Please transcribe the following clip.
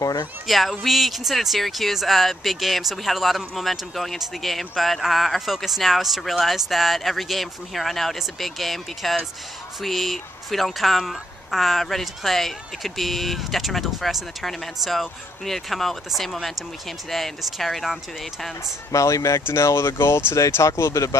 Corner. Yeah, we considered Syracuse a big game, so we had a lot of momentum going into the game, but our focus now is to realize that every game from here on out is a big game, because if we don't come ready to play, it could be detrimental for us in the tournament. So we need to come out with the same momentum we came today and just carry it on through the A-10s. Molly McDonnell with a goal today. Talk a little bit about